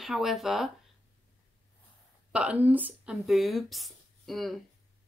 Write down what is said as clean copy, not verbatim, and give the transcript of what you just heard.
However, buttons and boobs,